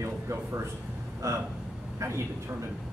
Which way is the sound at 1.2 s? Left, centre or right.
Right.